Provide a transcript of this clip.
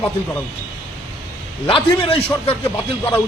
বাতিল করা উচিত। লাথি মেরে এই সরকারকে বাতিল করা উচিত।